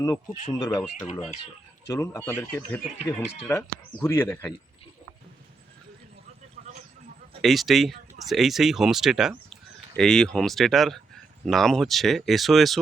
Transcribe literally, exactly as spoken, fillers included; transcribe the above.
খুব সুন্দর ব্যবস্থাগুলো আছে। চলুন, আপনাদেরকে ভেতর থেকে হোমস্টেটা ঘুরিয়ে দেখাই। এই স্টেই এই সেই হোমস্টেটা। এই হোমস্টেটার নাম হচ্ছে এসও।